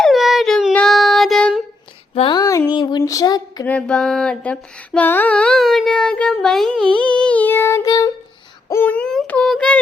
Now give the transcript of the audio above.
வரும் நாதம், வாணி உன் சக்கரபாதம், வானகம் வையகம் உன் புகழ்.